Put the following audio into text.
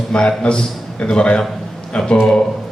Madness എന്ന് പറയാം. അപ്പോൾ